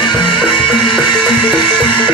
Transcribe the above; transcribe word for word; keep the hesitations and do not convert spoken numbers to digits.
(no speech)